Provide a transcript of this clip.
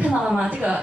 看到了吗？这个。